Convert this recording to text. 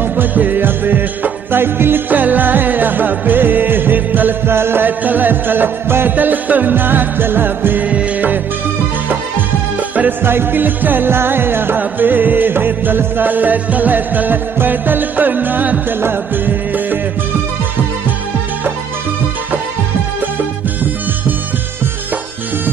बजे आबे, साइकिल चलाए आबे, तल तल तल तल पैदल तो ना चलाबे। अरे साइकिल चलाए आबे, तल तल तल तल पैदल तो ना चलाबे।